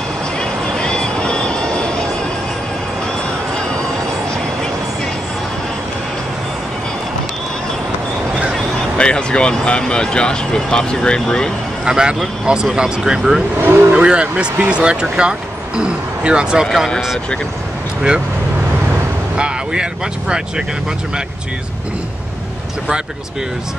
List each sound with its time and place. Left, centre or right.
0.4 s a sound: centre
8.9 s speech: centre
11.8 s speech: centre
13.6 s speech: right
13.9 s speech: centre
19.3 s speech: centre